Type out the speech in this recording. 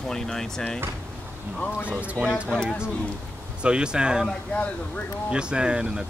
2019. So it's 2022. So you're saying in a